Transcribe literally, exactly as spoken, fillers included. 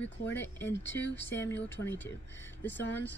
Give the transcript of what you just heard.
Recorded in two Samuel twenty-two. The songs.